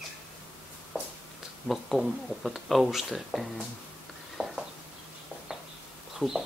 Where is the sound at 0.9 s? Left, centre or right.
Right.